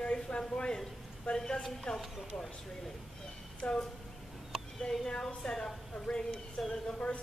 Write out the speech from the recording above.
Very flamboyant, but it doesn't help the horse really. So they now set up a ring so that the horse